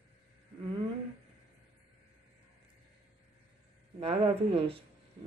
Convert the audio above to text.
Maravilhoso.